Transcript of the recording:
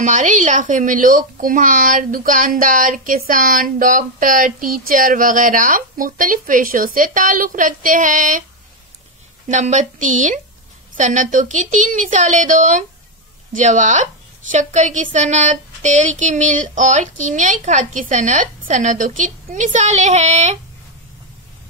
हमारे इलाके में लोग कुम्हार, दुकानदार, किसान, डॉक्टर, टीचर वगैरह मुख्तलिफ पेशों से ताल्लुक़ रखते हैं। नंबर 3, सनतों की 3 मिसालें दो। जवाब, शक्कर की सनत, तेल की मिल और कीमियाई खाद की सनत सनतों की मिसालें हैं।